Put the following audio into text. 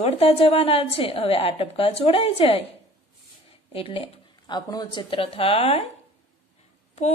જોડતા જવાના છે. હવે આ ટપકા જોડાઈ જાય એટલે આપણું ચિત્ર થાય.